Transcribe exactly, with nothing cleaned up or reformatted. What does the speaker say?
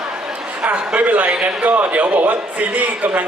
อ่ะไม่เป็นไรงั้นก็เดี๋ยวบอกว่าซีรีส์กำลัง